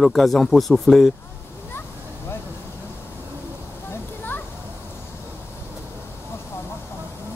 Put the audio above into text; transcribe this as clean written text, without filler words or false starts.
L'occasion pour souffler.